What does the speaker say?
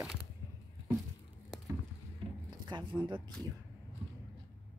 Tô cavando aqui, ó.